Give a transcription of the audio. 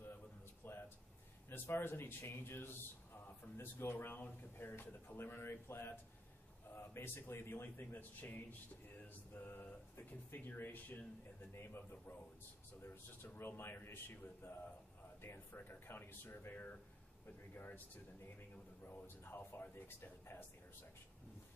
Within this plat. And as far as any changes from this go-around compared to the preliminary plat, basically the only thing that's changed is the configuration and the name of the roads. So there was just a real minor issue with Dan Frick, our county surveyor, with regards to the naming of the roads and how far they extended past the intersection.